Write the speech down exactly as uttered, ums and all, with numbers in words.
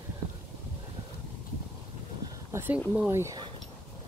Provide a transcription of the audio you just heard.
I think my